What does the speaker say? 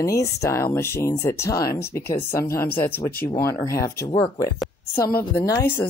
Style machines at times, because sometimes that's what you want or have to work with. Some of the nicest